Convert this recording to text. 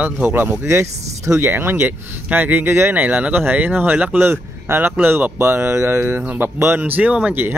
Thuộc là một cái ghế thư giãn mấy anh chị. Riêng cái ghế này là nó có thể nó hơi lắc lư, lắc lư bập bên xíu á mấy anh chị.